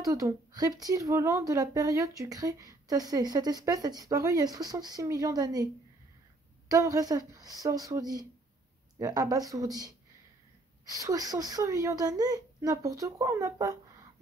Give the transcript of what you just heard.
Ptéranodon, reptile volant de la période du Crétacé. Cette espèce a disparu il y a 66 millions d'années. Tom reste abasourdi. 65 millions d'années? N'importe quoi, on n'a pas.